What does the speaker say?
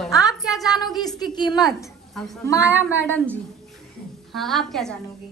आप क्या जानोगी इसकी कीमत माया मैडम जी? हाँ, आप क्या जानोगी?